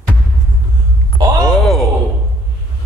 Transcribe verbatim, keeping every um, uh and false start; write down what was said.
Oh!